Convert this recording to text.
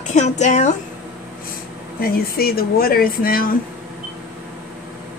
Countdown, and you see the water is now.